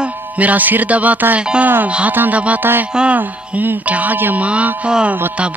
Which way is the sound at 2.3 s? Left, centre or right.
Right.